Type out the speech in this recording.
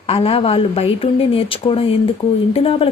అలా వాళ్ళు బయట ఉండి నేర్చుకోవడం ఎందుకు, ఇంటి లోపల.